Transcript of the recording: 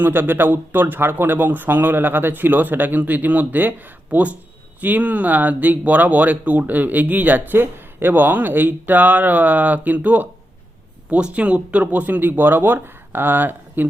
নিম্নচাপ যেটা উত্তর ঝাড়খণ্ড এবং সংলগ্ন এলাকাতে ছিল, সেটা কিন্তু ইতিমধ্যে পশ্চিম দিক বরাবর একটু এগিয়ে যাচ্ছে এবং এইটার কিন্তু পশ্চিম উত্তর পশ্চিম দিক বরাবর কিন্তু।